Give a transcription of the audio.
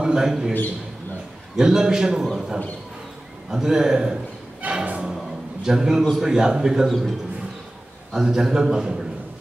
Line ಹೇಳ್ತೀನಿ, ಎಲ್ಲ ವಿಷಯನೂ ಅರ್ಥ ಆಗುತ್ತೆ. ಅಂದರೆ ಜನಗಳಿಗೋಸ್ಕರ ಯಾರು ಬೇಕಾದರೂ ಬಿಡ್ತೀನಿ, ಆದರೆ ಜನಗಳು ಮಾತ್ರ ಬಿಡಲ್ಲ.